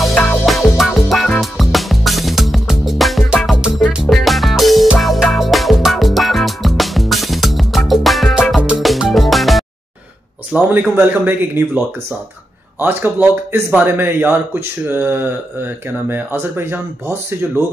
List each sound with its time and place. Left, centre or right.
0.5 s music: centre
8.5 s music: centre
8.8 s music: centre
10.7 s speech: right
12.8 s speech: right